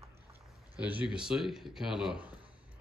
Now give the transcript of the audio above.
As you can see, it kind of